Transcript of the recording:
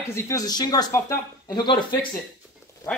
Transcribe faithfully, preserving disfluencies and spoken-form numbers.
Because he feels his shin guard's fucked up, and he'll go to fix it, right?